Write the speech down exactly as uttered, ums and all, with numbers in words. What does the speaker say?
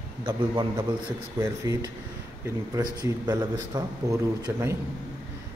Double one double six square feet in Prestige Bella Vista, Porur, Chennai.